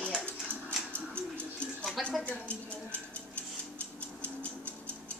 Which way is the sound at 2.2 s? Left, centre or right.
Left.